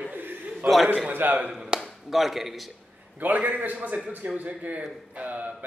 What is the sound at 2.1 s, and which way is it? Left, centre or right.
Speech, centre.